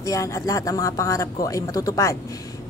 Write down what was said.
At lahat ng mga pangarap ko ay matutupad.